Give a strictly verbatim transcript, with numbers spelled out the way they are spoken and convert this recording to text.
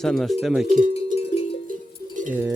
İnsanlar demek ki e,